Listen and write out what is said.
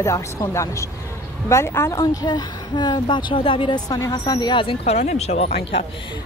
درس خوندنش. ولی الان که بچه ها دبیرستانی هستن، دیگه از این کارا نمی‌شه واقعا کرد.